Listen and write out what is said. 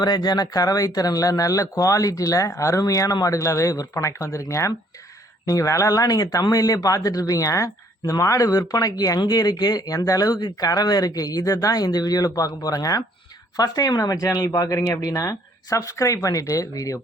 ஆவரேஜான கறவை திறனில் நல்ல குவாலிட்டியில் அருமையான மாடுகளாகவே விற்பனைக்கு வந்துருங்க. நீங்கள் விலைலாம் நீங்கள் தமிழ்லேயே பார்த்துட்ருப்பீங்க. இந்த மாடு விற்பனைக்கு எங்கே இருக்குது, எந்த அளவுக்கு கறவை இருக்குது, இதை தான் இந்த வீடியோவில் பார்க்க போகிறேங்க. ஃபஸ்ட் டைம் நம்ம சேனல் பார்க்குறீங்க அப்படின்னா சப்ஸ்கிரைப் பண்ணிவிட்டு வீடியோ.